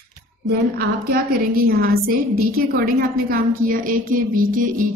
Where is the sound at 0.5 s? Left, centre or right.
Right.